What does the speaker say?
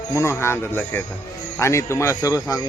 म्हणून हा अंदाज लक्षात. आणि तुम्हाला सर्व सांगून.